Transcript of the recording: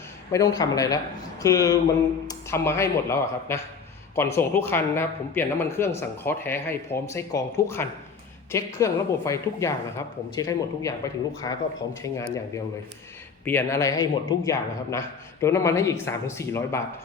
ไม่ต้องทำอะไรแล้ว คือมันทำมาให้หมดแล้วอะครับนะ ก่อนส่งทุกคันนะครับผมเปลี่ยนน้ำมันเครื่องสังเคราะห์แท้ให้พร้อมไส้กรองทุกคัน เช็คเครื่องระบบไฟทุกอย่างนะครับ ผมเช็คให้หมดทุกอย่างไปถึงลูกค้าก็พร้อมใช้งานอย่างเดียวเลย เปลี่ยนอะไรให้หมดทุกอย่างนะครับนะเติมน้ำมันให้อีก 300-400 บาท